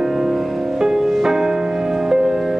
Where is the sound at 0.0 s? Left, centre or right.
Centre.